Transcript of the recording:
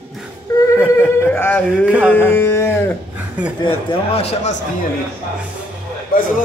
Aê! Tem até uma chavasquinha ali. Mas o